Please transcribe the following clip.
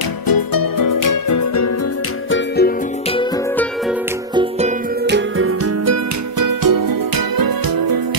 (no speech)